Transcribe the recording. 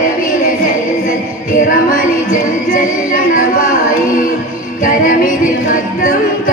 ഇറമലി Jal ജല്ലണവായി കരമിതിൽ ഖദ്ദം.